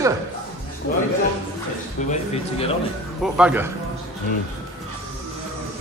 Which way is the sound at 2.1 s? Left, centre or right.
Centre.